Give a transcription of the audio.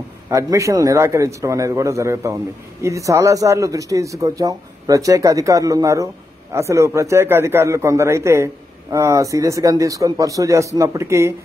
అడ్మిషన్లు నిరాకరించడం అనేది కూడా జరుగుతూ ఉంది. ఇది చాలాసార్లు దృష్టి తీసుకొచ్చాం. ప్రత్యేక అధికారులు ఉన్నారు. అసలు ప్రత్యేక అధికారులు కొందరైతే సీరియస్గా తీసుకొని పర్సూ చేస్తున్నప్పటికీ.